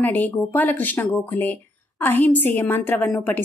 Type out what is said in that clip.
ರಾನಡೆ ಗೋಪಾಲಕೃಷ್ಣ ಗೋಖಲೆ ಅಹಿಂಸೆಯ ಮಂತ್ರವನ್ನು.